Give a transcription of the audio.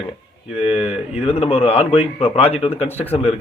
இது வந்து நம்ம ஒரு ஆன்கோயிங் ப்ராஜெக்ட் வந்து கன்ஸ்ட்ரக்ஷனில்.